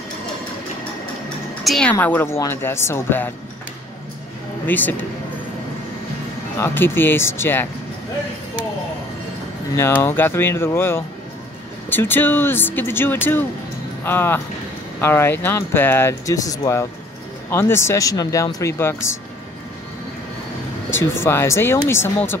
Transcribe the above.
Damn, I would have wanted that so bad. At least I'll keep the ace jack. No, got 3 into the royal. 2 twos. Give the Jew a 2. Ah, all right, not bad. Deuce is wild. On this session, I'm down $3. 2 fives. They owe me some multiple.